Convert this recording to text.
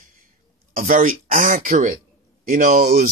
A very accurate, you know, it was.